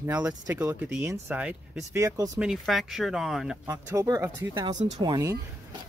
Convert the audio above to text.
Now let's take a look at the inside. This vehicle is manufactured on October of 2020.